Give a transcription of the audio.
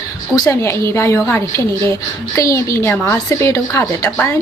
ကူးစက်မြန်အရေပြားရောဂါတွေဖြစ်နေတဲ့ကရင်ပြည်နယ်မှာစစ်ဘေးဒုက္ခသည်တသန်း။